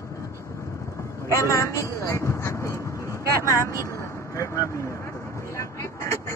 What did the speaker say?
Kayak mami tuh. Kayak mami tuh. Kayak mami ya.